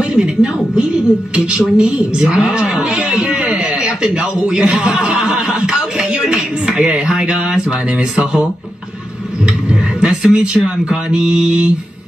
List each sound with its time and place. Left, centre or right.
0.0 s a woman's voice: centre
9.7 s speech: centre